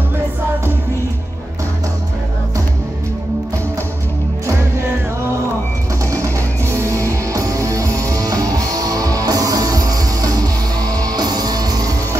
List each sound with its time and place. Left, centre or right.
6.0 s music: right